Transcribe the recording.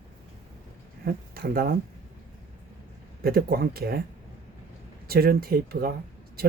단단한 매듭과 함께 절연 테이프가.